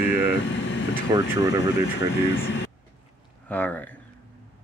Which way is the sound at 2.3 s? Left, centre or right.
Left.